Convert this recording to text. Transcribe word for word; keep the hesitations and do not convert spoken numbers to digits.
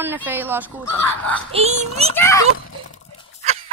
Jonne feilaa skuutan. Ei vittu!